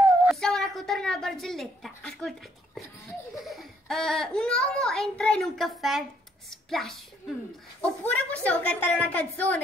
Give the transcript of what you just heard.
Possiamo raccontare una barzelletta. Ascoltate. Un uomo entra in un caffè. Splash. Oppure possiamo cantare una canzone.